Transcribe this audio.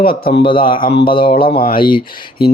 1950ഓളമായി.